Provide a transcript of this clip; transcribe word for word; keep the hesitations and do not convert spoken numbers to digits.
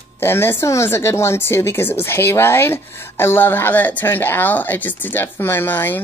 Then this one was a good one too because it was Hayride. I love how that turned out. I just did that for my mind.